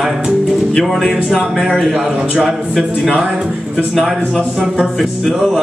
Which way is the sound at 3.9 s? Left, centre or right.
Centre.